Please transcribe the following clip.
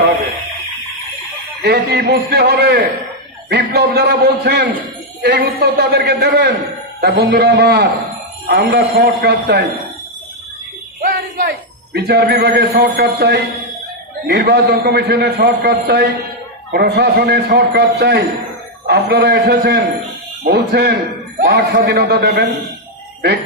হবে, এটি বুঝতে হবে। বিপ্লব যারা বলছেন এই উত্তর তাদেরকে দেবেন। তাই বন্ধুরা আমার, আমরা সংস্কার চাই, বিচার বিভাগের সংস্কার চাই, নির্বাচন কমিশনের সংস্কার চাই, প্রশাসনের সংস্কার চাই। আপনারা এসেছেন, বলছেন বাক স্বাধীনতা দেবেন।